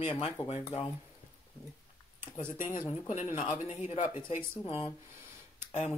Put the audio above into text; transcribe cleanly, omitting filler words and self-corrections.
Me a microwave though. Because the thing is, when you put it in the oven to heat it up, it takes too long. And when